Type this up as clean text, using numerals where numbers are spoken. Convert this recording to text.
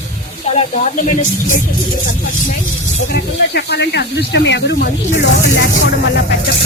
చాలా దారుణమైన సిచ్యువేషన్స్ ఇక్కడ కనపడుతున్నాయి. ఒక రకంగా చెప్పాలంటే అదృష్టం, ఎవరు మనుషులు లోపల లేకపోవడం వల్ల పెద్ద.